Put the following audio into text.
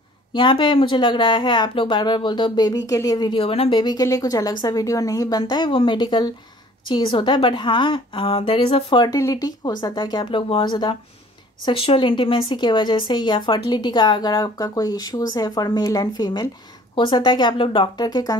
यहाँ पे मुझे लग रहा है आप लोग बार बार बोलते हो बेबी के लिए वीडियो बना, बेबी के लिए कुछ अलग सा वीडियो नहीं बनता है, वो मेडिकल चीज़ होता है। बट हाँ, there is a fertility, हो सकता है कि आप लोग बहुत ज़्यादा सेक्सुअल इंटीमेसी की वजह से या फर्टिलिटी का अगर आपका कोई इश्यूज़ है for male and female, हो सकता है कि आप लोग डॉक्टर के।